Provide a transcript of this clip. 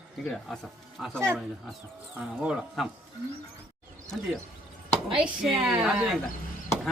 इकडे असा असा ओवळायचा असा. हां, ओवळा. थांब. हा, ते. ओके, अजून एकदा.